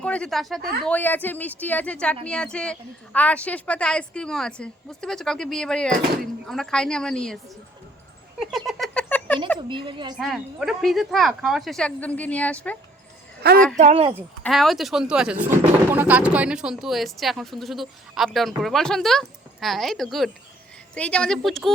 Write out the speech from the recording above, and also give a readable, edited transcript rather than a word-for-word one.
করেছে, তার সাথে দই আছে, মিষ্টি আছে, চাটনি আছে, আর শেষ পাতে আইসক্রিমও আছে। বুঝতে পেরেছো? কালকে বিয়ে বাড়ির আইসক্রিম আমরা খাইনি, আমরা নিয়ে এসেছি। এনেছো বিয়ে বাড়ির? হ্যাঁ, ওটা ফ্রিজে থাক, খাওয়ার শেষে একজনকে নিয়ে আসবে। আমি তো আমি আছি। হ্যাঁ, ওই তো সন্তু আছে। তো সন্তু কোনো কাজ করেনি, সন্তু এসছে এখন, সন্তু শুধু আপ ডাউন করবে। বল সন্তু। হ্যাঁ, এই তো গুড। তো এই যে আমাদের পুচকু।